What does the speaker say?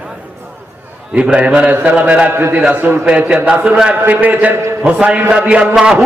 ইব্রাহিম আলাইহিস সালামের আকৃতি রাসূল পেয়েছেন, রাসূলের আকৃতি পেয়েছেন হোসাইন রাদিয়াল্লাহু।